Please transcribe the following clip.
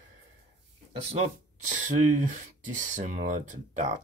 It's not too dissimilar to Darth.